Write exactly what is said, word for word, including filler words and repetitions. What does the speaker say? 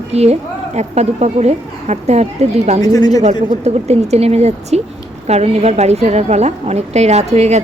গিয়ে এক পা দুপা করে হাঁটতে হাঁটতে দুই বান্ধবী মিলে গল্প করতে করতে নিচে নেমে যাচ্ছি, কারণ এবার বাড়ি ফেরার পালা, অনেকটাই রাত হয়ে গেছে।